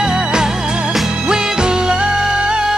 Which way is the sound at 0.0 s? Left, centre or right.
Right.